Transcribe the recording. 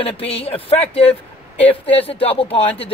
to be effective if there's a double bond in